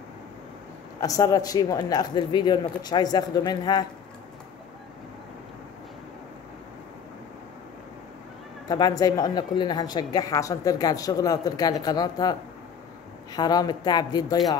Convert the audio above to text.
أصرت شيمو ان اخذ الفيديو اللي ما كنتش عايزه اخده منها. طبعا زي ما قلنا كلنا هنشجعها عشان ترجع لشغلها وترجع لقناتها، حرام التعب دي تضيع.